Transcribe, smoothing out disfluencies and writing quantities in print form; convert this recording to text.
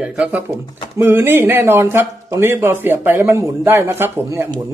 ครับผมมือนี่แน่นอนครับตรงนี้เราเสียบไปแล้วมันหมุนได้นะครับผมเนี่ยหมุน